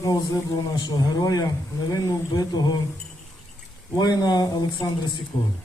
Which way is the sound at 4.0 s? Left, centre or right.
Left.